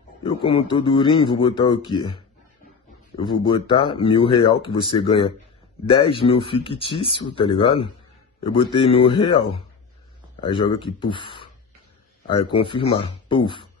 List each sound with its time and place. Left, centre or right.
0.2 s speech: centre